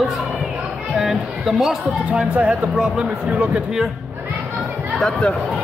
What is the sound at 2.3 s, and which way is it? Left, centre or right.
Speech, right.